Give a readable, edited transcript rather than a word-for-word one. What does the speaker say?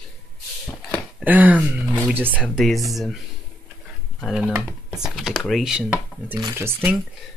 We just have this, I don't know, it's for decoration, nothing interesting.